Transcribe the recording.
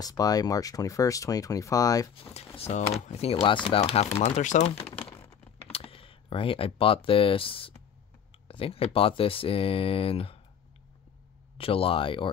By March 21st, 2025. So I think it lasts about half a month or so. Right? I think I bought this in July or